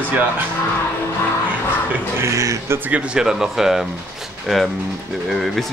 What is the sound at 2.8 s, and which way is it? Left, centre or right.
Speech, centre.